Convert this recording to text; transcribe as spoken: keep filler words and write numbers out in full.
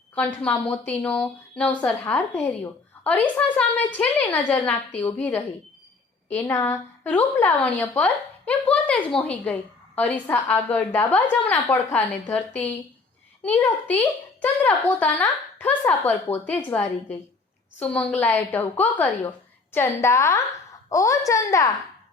કંઠમાં મોતીનો નવસર હાર પહેર્યો. અરીસા સામે છેલ્લી નજર નાખતી ઊભી રહી. એના રૂપ લાવણ્ય પર એ પોતે જ મોહી ગઈ. અરીસા આગળ ડાબા જમણા પડખાને ધરતી નીરખતી ચંદ્રા પોતાના ઠસા પર પોતે જ વારી ગઈ. સુમંગલાએ ટહુકો કર્યો, ચંદા, ઓ ચંદા!